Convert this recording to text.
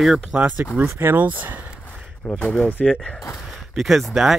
Plastic roof panels. I don't know if you'll be able to see it, because that